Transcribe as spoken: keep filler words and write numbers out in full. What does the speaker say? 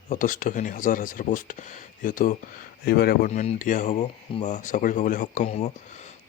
যথেষ্টখিনি হাজাৰ হাজাৰ পষ্ট যিহেতু এইবাৰ এপইণ্টমেণ্ট দিয়া হ'ব বা চাকৰি পাবলৈ সক্ষম হ'ব।